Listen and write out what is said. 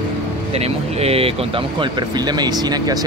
Contamos con el perfil de medicina que hace